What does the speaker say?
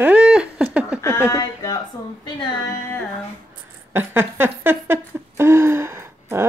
I've got something else.